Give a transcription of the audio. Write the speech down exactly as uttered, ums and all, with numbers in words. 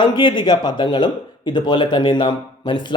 സാങ്കേതിക പദങ്ങളും ഇതുപോലെ തന്നെ നാം മനസ്സിലാ.